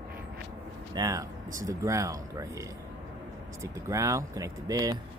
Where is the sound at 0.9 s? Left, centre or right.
Centre.